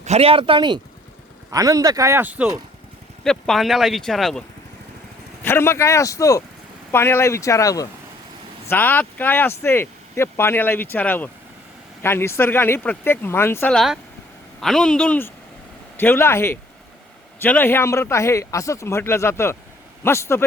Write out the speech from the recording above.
खऱ्या अर्थाने आनंद काय असतो ते पाण्याला विचारावं, धर्म काय असतो पाण्याला विचारावं, जात काय असते ते पाण्याला विचारावं. ह्या निसर्गाने प्रत्येक माणसाला आनंदून ठेवलं आहे. जल हे अमृत आहे असंच म्हटलं जातं. मस्त.